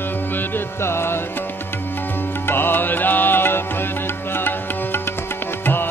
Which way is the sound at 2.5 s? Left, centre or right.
Left.